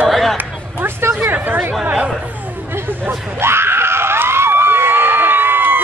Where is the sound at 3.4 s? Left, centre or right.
Right.